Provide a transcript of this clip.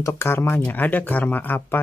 Untuk karmanya, ada karma apa